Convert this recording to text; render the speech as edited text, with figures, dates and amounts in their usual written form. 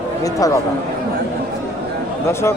মিথ্যা কথা। দর্শক।